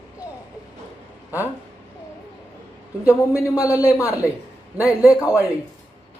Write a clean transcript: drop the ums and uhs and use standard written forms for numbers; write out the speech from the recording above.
हा, तुमच्या मम्मीने मला लय मारलंय, नाही लय खवळली.